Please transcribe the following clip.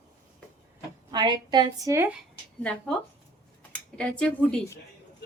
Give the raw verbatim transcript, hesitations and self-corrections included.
আর একটা আছে দেখো, এটা হচ্ছে হুডি।